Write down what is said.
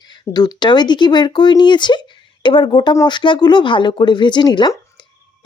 দুধটাও এদিকে বের করে নিয়েছি। এবার গোটা মশলাগুলো ভালো করে ভেজে নিলাম।